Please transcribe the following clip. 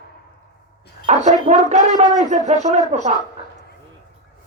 আর সেই বোরকারই বানাইছে ফ্যাশনের পোশাক।